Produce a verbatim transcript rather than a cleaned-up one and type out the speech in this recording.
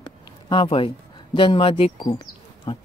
Ah ouais, donne-moi des coups.